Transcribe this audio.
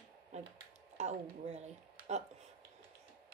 Like, at all, really.